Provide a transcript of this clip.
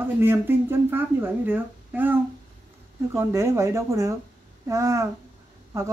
Cái niềm tin chánh pháp như vậy mới được, thấy không? Chứ còn để vậy đâu có được.